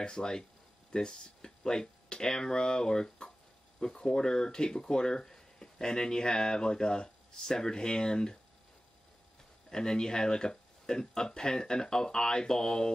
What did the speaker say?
Like this, like camera or recorder, tape recorder, and then you have like a severed hand, and then you had like a pen, an eyeball.